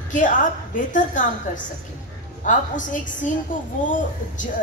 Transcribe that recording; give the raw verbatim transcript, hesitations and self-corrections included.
कि आप बेहतर काम कर सकें, आप उस एक सीन को वो।